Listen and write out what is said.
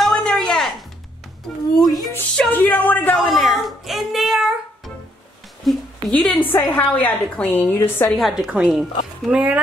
Go in there yet. Will you shut You don't want to go in there. In there? You didn't say how he had to clean. You just said he had to clean. Man,